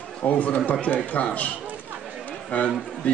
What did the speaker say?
Over een partij kaas. En die